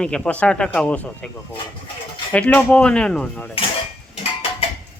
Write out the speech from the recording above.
કે 50% ઓછો થઈ ગયો પવન, એટલો પવન એનો નડે.